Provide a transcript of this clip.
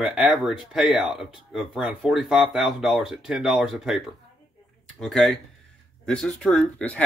An average payout of around $45,000 at $10 a paper. Okay, this is true. This